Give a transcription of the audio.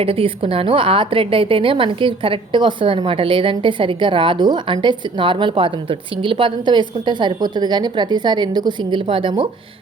తీసుకున్నాను. ఆ థ్రెడ్ అయితేనే మనకి కరెక్ట్గా వస్తుంది అనమాట, లేదంటే సరిగ్గా రాదు. అంటే నార్మల్ పాదంతో, సింగిల్ పాదంతో వేసుకుంటే సరిపోతుంది, కానీ ప్రతిసారి ఎందుకు సింగిల్ పాదము.